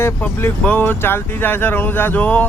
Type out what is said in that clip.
Public બહુ ચાલતી જાય છે રણુજા. જો.